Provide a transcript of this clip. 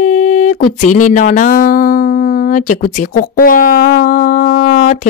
kuv txiv li no na, ces kuv txiv quaj quaj thiab.